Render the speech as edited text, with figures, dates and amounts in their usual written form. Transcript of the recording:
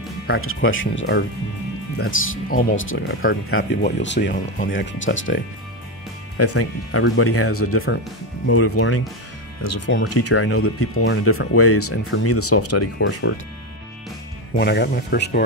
Practice questions are, that's almost a carbon copy of what you'll see on the actual test day. I think everybody has a different mode of learning. As a former teacher, I know that people learn in different ways, and for me, the self-study course worked. When I got my first score,